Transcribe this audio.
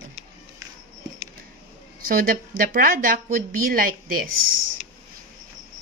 So the product would be like this.